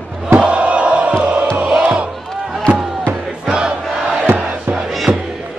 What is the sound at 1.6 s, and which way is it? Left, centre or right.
Crowd, right.